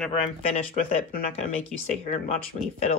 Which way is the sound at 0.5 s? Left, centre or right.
Left.